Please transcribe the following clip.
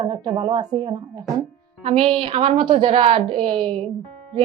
অনেকটা ভালো আছি এখন। আমি আমার মতো যারা এই।